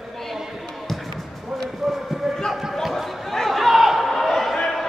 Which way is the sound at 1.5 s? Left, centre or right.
Centre.